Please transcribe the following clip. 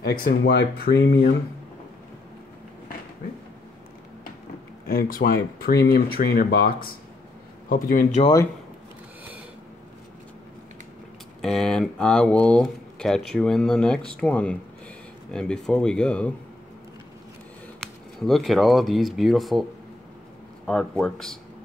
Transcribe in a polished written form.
X and Y Premium. XY Premium Trainer Box. Hope you enjoy. And I will catch you in the next one. And before we go, look at all these beautiful artworks.